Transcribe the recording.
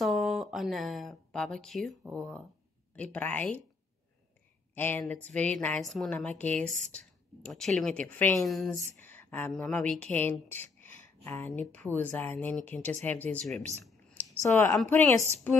So on a barbecue or a braai, and it's very nice. Munama guest or chilling with your friends, on a weekend, niphuza, and then you can just have these ribs. So I'm putting a spoon.